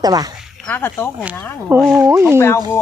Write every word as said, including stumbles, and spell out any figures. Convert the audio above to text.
แต่ว่า หากระโต๊กนี่นะ โอ้ย ไปเอางัว.